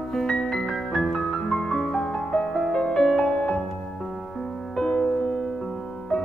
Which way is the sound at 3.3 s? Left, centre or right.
Left.